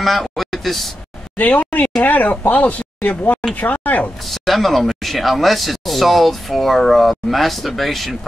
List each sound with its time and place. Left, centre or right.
0.0 s a sound: centre
1.4 s speech: left
4.3 s speech: centre